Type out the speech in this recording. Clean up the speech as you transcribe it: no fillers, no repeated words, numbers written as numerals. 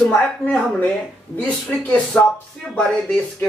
map में हमने विश्व के सबसे बड़े देश के